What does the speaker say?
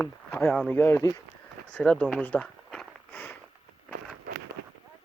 Ayağını gördük. Sıra domuzda.